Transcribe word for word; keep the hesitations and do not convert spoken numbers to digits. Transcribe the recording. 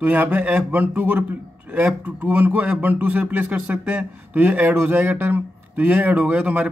तो यहाँ पे F one two को F two to one को F one two से रिप्लेस कर सकते हैं, तो ये ऐड हो जाएगा टर्म। तो ये ऐड हो गया तो हमारे।